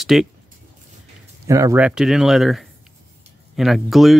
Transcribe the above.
Stick, and I wrapped it in leather, and I glued